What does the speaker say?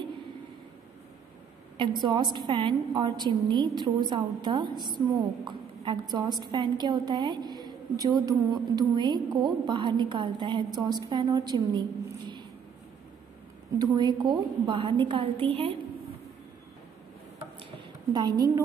Exhaust fan or chimney throws out the smoke. Exhaust fan क्या होता है? जो धुएं को बाहर निकालता है। एग्जॉस्ट फैन और चिमनी धुएं को बाहर निकालती है। डाइनिंग।